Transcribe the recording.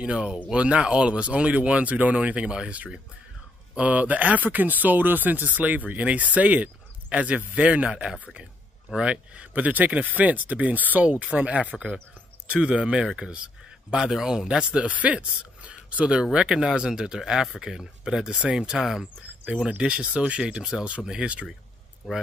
You know, well, not all of us, only the ones who don't know anything about history. The Africans sold us into slavery, and they say it as if they're not African, all right? But they're taking offense to being sold from Africa to the Americas by their own. That's the offense. So they're recognizing that they're African, but at the same time, they want to disassociate themselves from the history, right?